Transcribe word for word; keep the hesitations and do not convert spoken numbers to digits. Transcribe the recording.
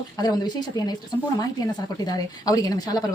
ಅದರ ಒಂದು ವಿಶೇಷತೆಯನ್ನು ಎಷ್ಟು ಸಂಪೂರ್ಣ ಮಾಹಿತಿಯನ್ನು ಸಹ ಕೊಟ್ಟಿದ್ದಾರೆ. ಅವರಿಗೆ ನಮ್ಮ ಶಾಲಾ ಪರವಾಗಿ.